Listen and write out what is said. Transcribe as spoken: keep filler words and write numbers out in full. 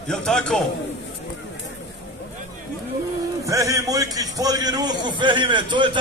Jel tako? Fehim Mujkić, podigni ruku Fehime, to je.